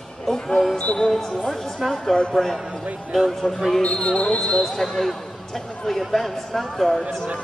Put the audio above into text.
Opro is the world's largest mouthguard brand, known for creating the world's most technically advanced mouthguards.